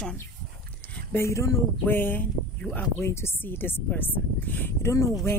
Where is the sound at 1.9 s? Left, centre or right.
Left.